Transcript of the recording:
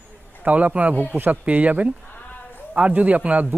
তাহলে আপনারা ভোগ প্রসাদ পেয়ে যাবেন। আর যদি আপনারা